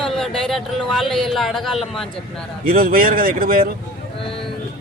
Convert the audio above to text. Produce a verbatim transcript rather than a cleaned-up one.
డైరెక్టర్లు వాళ్ళు వీళ్ళు అడగాలమ్మా అని చెప్పినారు. ఈ రోజు పోయారు కదా, ఎక్కడ పోయారు? ఆ,